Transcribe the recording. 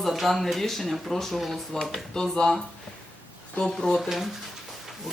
За дане рішення прошу голосувати. Хто за, хто проти?